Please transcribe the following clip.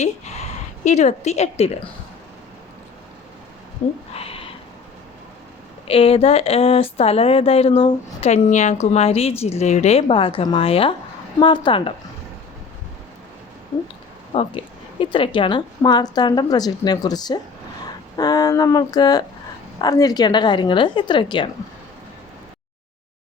28-ൽ. സ്ഥലം ഏതായിരുന്നു? കന്യാകുമാരി ജില്ലയുടെ ഭാഗമായ മാർത്താണ്ഡം. ഓക്കെ, ഇത്രയൊക്കെയാണ് മാർത്താണ്ഡം പ്രൊജക്റ്റിനെ കുറിച്ച് നമ്മൾക്ക് അറിഞ്ഞിരിക്കേണ്ട കാര്യങ്ങൾ ഇത്രയൊക്കെയാണ്.